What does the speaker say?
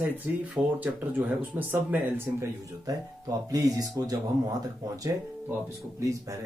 3 4 chapter जो है उसमें सब में एलसीएम का यूज होता है। तो आप प्लीज इसको जब हम वहां तक पहुंचे तो आप इसको प्लीज पहले।